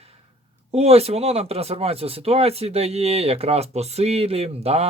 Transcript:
Ось воно нам трансформацію ситуації дає, якраз по силі, да.